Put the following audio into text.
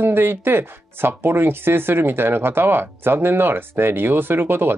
んでいて札幌に帰省するみたいな方は残念ながらですね、利用することが